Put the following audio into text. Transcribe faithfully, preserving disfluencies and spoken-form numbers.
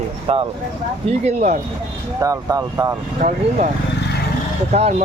তাল। কি কিনবার? তাল তাল তাল। তাল কিনবা তো তার।